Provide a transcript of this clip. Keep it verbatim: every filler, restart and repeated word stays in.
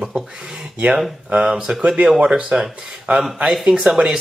Yeah, um, so it could be a water sign. Um, I think somebody is